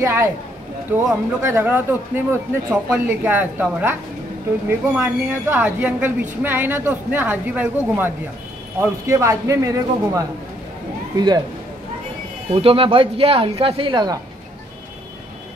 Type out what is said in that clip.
आए तो हम लोग का झगड़ा तो उतने में उसने चौपल लेके आया इतना बड़ा, तो मेरे को मारने गया तो हाजी अंकल बीच में आए ना, तो उसने हाजी भाई को घुमा दिया और उसके बाद में मेरे को घुमाया इधर। वो तो मैं बच गया, हल्का से ही लगा।